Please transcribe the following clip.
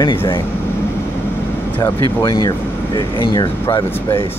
Anything to have people in your private space.